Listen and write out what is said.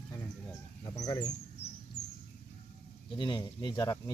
Kanan. Ini aja. 8 kali ya. Jadi nih, ini jarak.